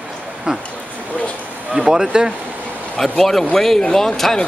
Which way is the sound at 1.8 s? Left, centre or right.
Centre.